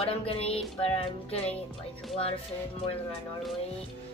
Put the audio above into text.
What I'm gonna eat, but I'm gonna eat like a lot of food, more than I normally eat.